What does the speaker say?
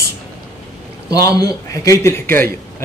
طعمه حكاية الحكاية.